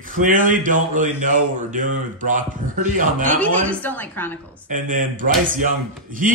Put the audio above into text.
Clearly don't really know what we're doing with Brock Purdy on that one. Maybe they just don't like Chronicles. And then Bryce Young, he